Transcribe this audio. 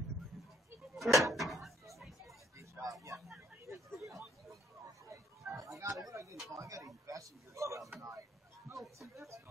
Yeah. I got it. What I get? I got in Bessingers the other night. Oh, see, that's.